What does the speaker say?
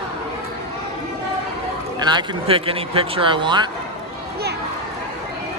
And I can pick any picture I want? Yeah.